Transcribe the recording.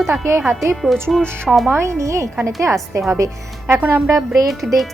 তাকে হাতে প্রচুর সময় নিয়ে এখানেতে আসতে হবে। এখন আমরা ব্রেড।